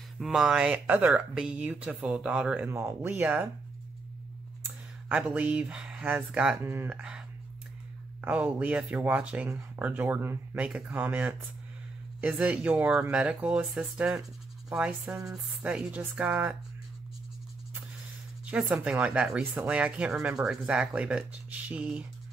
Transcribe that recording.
My other beautiful daughter-in-law, Leah, I believe has gotten, oh, Leah, if you're watching, or Jordan, make a comment. Is it your medical assistant license that you just got? She had something like that recently. I can't remember exactly, but she